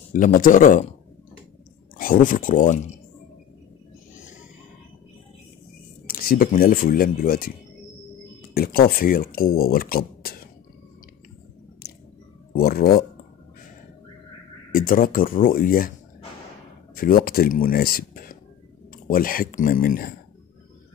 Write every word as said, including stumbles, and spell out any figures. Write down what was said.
لما تقرأ حروف القرآن، سيبك من الألف واللام دلوقتي، القاف هي القوة والقبض، والراء إدراك الرؤية في الوقت المناسب والحكمة منها.